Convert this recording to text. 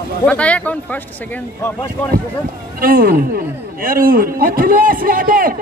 बताइए कौन first second? हाँ, फर्स्ट कौन है इसमें से? अखिलेश यादव।